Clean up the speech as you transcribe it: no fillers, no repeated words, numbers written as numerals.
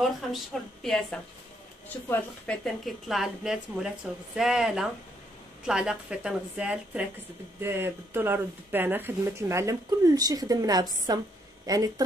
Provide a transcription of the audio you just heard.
5 شهور بياسه. شوفوا هاد القفيطين كيطلع البنات، مولاتو غزاله، طلع على قفيطين غزال، تراكز بالدولار والدبانه، خدمة المعلم، كلشي خدمناه بالصم يعني.